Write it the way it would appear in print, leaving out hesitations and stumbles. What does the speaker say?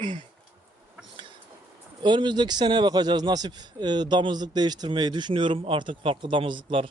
Önümüzdeki seneye bakacağız. Nasip damızlık değiştirmeyi düşünüyorum. Artık farklı damızlıklar.